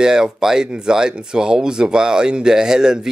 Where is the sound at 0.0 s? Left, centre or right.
Centre.